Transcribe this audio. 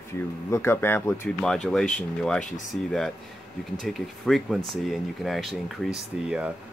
If you look up amplitude modulation, you'll actually see that you can take a frequency and you can actually increase the